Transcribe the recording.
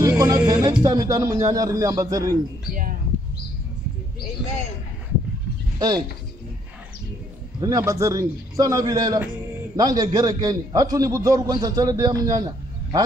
Konadzea next time itani munyanya ri ni ambadze ringi. Amen. Ee, ri ni ambadze ringi. Sana vhilaela nange gerekeni hathu ni vhudza uri konisa tshelede ya munyanya.